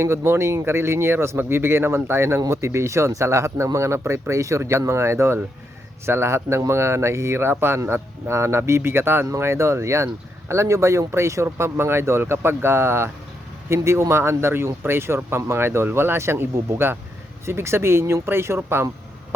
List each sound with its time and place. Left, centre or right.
0.0 s speech: right